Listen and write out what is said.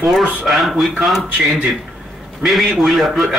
Force and we can't change it. Maybe we'll have to.